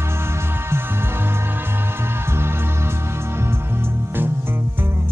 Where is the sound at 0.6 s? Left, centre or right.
Right.